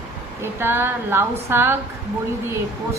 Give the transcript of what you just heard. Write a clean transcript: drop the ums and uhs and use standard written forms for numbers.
এটা লাউ শাক বড়ি দিয়ে।